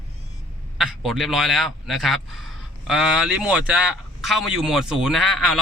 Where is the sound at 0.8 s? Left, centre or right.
Centre.